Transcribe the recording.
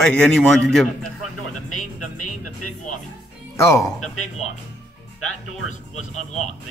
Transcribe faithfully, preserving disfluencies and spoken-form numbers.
Anyone could give. That, that front door, the main, the main, the big lobby. Oh. The big lobby. That door is, was unlocked.